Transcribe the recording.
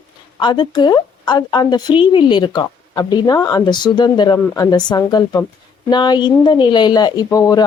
அதுக்கு அந்த ஃப்ரீவில் இருக்காம். அப்படின்னா அந்த சுதந்திரம், அந்த சங்கல்பம். நான் இந்த நிலையில இப்போ ஒரு